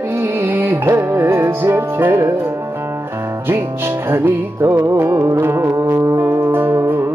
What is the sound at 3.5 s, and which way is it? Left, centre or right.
Music, right.